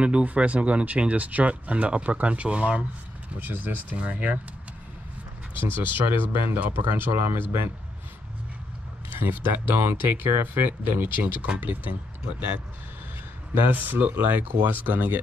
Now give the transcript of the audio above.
To do first, I'm going to change the strut and the upper control arm, which is this thing right here. Since the strut is bent, the upper control arm is bent, and if that don't take care of it, then we change the complete thing. But that's look like what's gonna get.